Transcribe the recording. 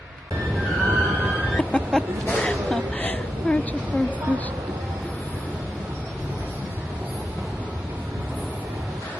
Ay, çok komikmiş.